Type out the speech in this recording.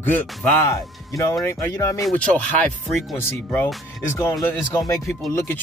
Good vibe. You know what I mean? With your high frequency, bro, it's gonna make people look at